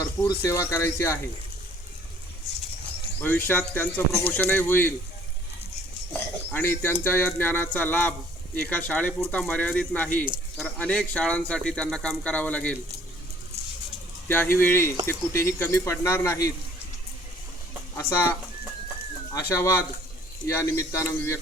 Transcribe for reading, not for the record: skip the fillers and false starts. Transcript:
भरपूर सेवा करायची आहे. भविष्यात त्यांचं प्रमोशनही होईल आणि त्यांच्या या ज्ञानाचा लाभ एका शाळेपुरता मर्यादित नाही, तर अनेक शाळांसाठी त्यांना काम करावं लागेल. त्याही वेळी ते कुठेही कमी पडणार नाहीत, असा आशावाद या निमित्तानं मी व्यक्त.